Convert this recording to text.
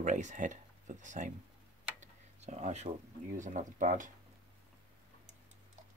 Raised head for the same. So I shall use another bud.